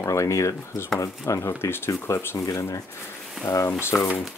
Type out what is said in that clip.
Really need it. I just want to unhook these two clips and get in there. So